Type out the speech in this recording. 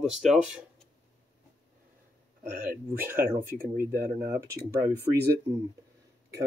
The stuff. I don't know if you can read that or not, but you can probably freeze it and kind